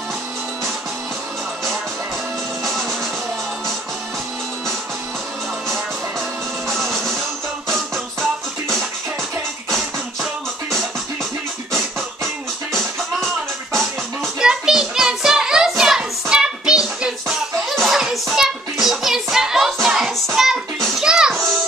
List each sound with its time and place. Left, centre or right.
2.6 s music: centre
6.7 s music: centre
14.4 s child singing: centre
17.7 s hands: centre
20.3 s music: centre